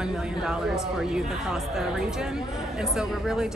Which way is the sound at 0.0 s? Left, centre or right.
Centre.